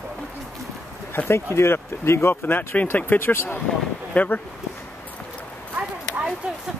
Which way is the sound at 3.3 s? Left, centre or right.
Left.